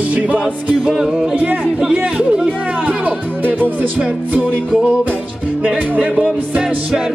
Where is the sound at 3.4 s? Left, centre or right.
Right.